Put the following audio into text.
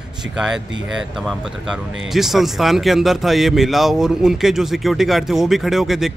शिकायत दी है तमाम पत्रकारों ने। जिस संस्थान के अंदर था ये मेला और उनके जो सिक्योरिटी गार्ड थे वो भी खड़े होकर।